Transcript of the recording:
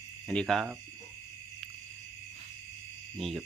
สวัสดีครับ นี่ก็